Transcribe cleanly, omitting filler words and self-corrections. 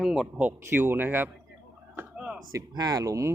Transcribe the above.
ทั้งหมด 6 คิวนะครับ 15 หลุม